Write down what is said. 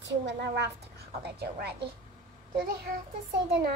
When they're off to college already. Do they have to say the